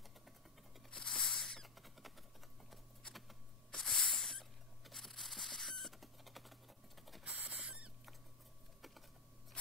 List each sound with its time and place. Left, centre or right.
0.9 s rodents: centre
2.7 s a sound: centre
7.2 s rodents: centre